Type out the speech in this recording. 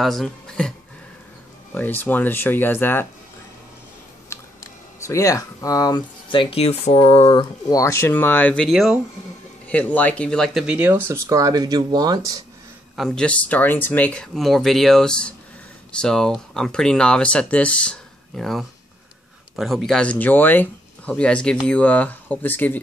But I just wanted to show you guys that. So yeah, thank you for watching my video. Hit like if you like the video, subscribe if you do want. I'm just starting to make more videos, so I'm pretty novice at this, you know. But I hope you guys enjoy. Hope you guys give you, hope this give you.